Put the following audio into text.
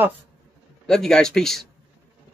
Love you guys. Peace.